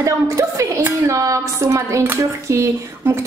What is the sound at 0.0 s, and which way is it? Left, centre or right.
A woman's voice, right.